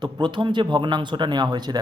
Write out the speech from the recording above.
তো প্রথম যে ভগ্নাংশটা নেওয়া হয়েছে।